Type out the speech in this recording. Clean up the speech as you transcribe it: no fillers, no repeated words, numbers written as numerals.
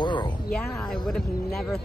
World. Yeah, I would have never.